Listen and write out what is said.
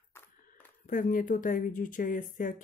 Pewnie tutaj widzicie jest jakiś.